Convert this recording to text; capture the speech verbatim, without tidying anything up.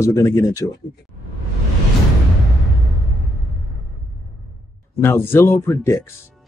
We're gonna get into it. Now, Zillow predicts